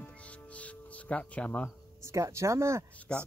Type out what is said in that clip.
Scatchhammer. Scatchhammer.